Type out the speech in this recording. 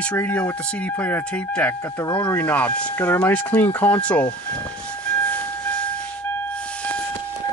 Radio with the CD player and a tape deck. Got the rotary knobs. Got a nice clean console.